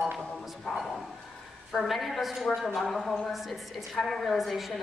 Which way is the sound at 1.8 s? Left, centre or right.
Centre.